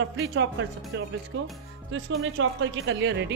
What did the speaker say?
रफली चॉप कर सकते हो आप इसको। तो इसको हमने चॉप करके कर लिया रेडी।